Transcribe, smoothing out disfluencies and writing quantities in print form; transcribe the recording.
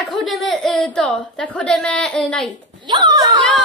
Tak ho jdeme najít. Jo!